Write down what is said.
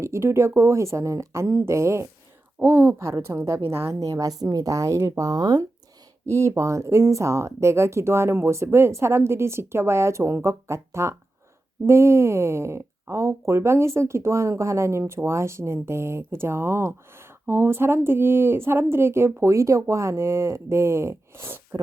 이루려고 해서는 안 돼. 오, 바로 정답이 나왔네요. 맞습니다. 1번. 2번 은서, 내가 기도하는 모습은 사람들이 지켜봐야 좋은 것 같아. 네. 골방에서 기도하는 거 하나님 좋아하시는데, 그죠? 사람들에게 보이려고 하는, 네, 그런.